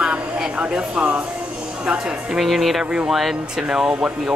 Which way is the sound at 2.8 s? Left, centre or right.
Right.